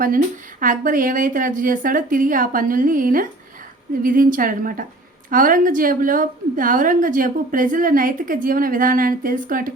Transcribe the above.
పన్నును అక్బర్ ఏవైతే రద్దు చేశాడో తిరిగి ఆ పన్నుల్ని ఈయన విధించాడనమాట. ఔరంగజేబు ప్రజల నైతిక జీవన విధానాన్ని తెలుసుకున్నట్టు.